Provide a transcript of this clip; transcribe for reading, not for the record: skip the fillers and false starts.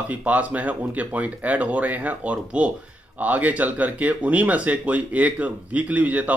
काफी पास में है, उनके पॉइंट ऐड हो रहे हैं और वो आगे चल करके उन्हीं में से कोई एक वीकली विजेता।